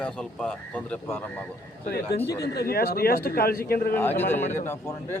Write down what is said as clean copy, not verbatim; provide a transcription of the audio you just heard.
ಸ್ವಲ್ಪ ತೊಂದರೆ ಪ್ರಾರಂಭ ಆಗೋದು. ಎಷ್ಟು ಕಾಳಜಿ ಕೇಂದ್ರಗಳು ಆಗಿದೆ. ಈಗ ನಾವು 400.